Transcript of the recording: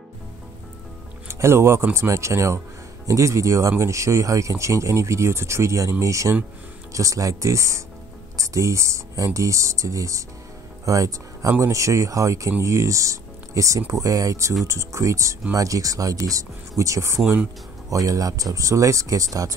Hello, welcome to my channel. In this video, I'm going to show you how you can change any video to 3D animation, just like this, to this, and this to this. Alright, I'm going to show you how you can use a simple AI tool to create magics like this with your phone or your laptop. So let's get started.